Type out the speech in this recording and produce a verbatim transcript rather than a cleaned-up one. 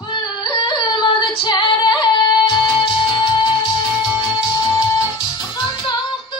Tapylmady çäre.